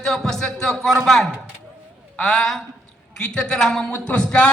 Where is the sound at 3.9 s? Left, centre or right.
Left.